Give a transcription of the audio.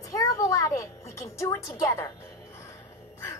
Terrible at it. We can do it together.